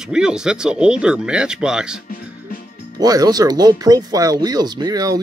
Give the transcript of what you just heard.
Wheels, that's an older Matchbox. Boy, those are low profile wheels. Maybe I'll